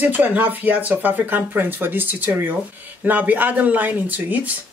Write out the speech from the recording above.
Using 2.5 yards of African print for this tutorial. Now I'll be adding lining to it.